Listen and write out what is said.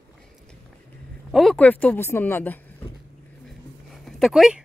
О, какой автобус нам надо. Такой?